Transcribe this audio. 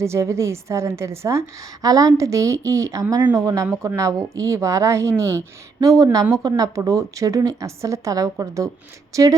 జవిరి ఇస్తారని తెలుసా? అలాంటిది ఈ అమ్మను నువ్వు నమ్ముకున్నావు. ఈ వారాహిని నువ్వు నమ్ముకున్నప్పుడు చెడుని అస్సలు తలవకూడదు. చెడు.